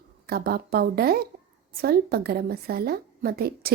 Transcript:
Kebab powder, ಸ್ವಲ್ಪ ಗರಂ ಮಸಾಲ ಮತ್ತು.